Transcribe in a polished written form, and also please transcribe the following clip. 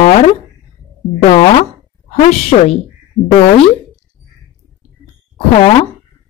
ড হস্যই ডই, খ।